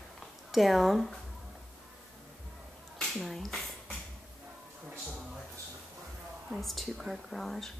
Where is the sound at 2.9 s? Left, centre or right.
Centre.